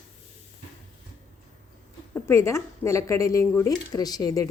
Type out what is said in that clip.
അപ്പോൾ ഇതാ നിലക്കടലയും കൂടി ക്രഷ് ചെയ്തെടുത്തു.